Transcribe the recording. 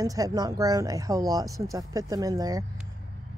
Have not grown a whole lot since I've put them in there.